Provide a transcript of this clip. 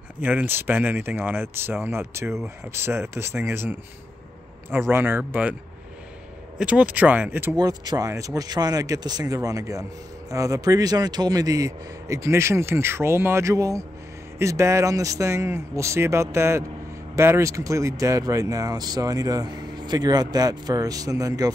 You know, I didn't spend anything on it, so I'm not too upset if this thing isn't a runner, but it's worth trying. It's worth trying. It's worth trying to get this thing to run again. The previous owner told me the ignition control module is bad on this thing. We'll see about that. Battery's completely dead right now, so I need to figure out that first and then go.